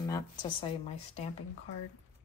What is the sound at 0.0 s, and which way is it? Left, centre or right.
A woman's voice, centre.